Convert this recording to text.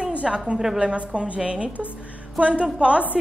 Já com problemas congênitos, quanto